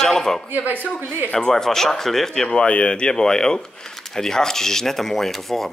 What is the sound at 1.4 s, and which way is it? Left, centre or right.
Speech, centre.